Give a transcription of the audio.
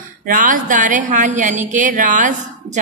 राजदार हाल यानी कि राज।